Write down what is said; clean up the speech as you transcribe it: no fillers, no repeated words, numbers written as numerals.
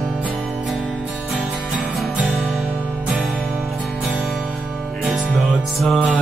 It's not time.